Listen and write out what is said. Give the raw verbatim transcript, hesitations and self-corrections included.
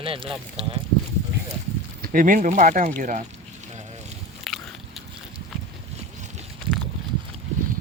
என்னடா பண்றான்? ஏய், மீன் ரொம்ப ஆட்டம் காமிக்குதுடா.